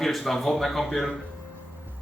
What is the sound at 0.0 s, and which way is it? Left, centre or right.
Speech, centre.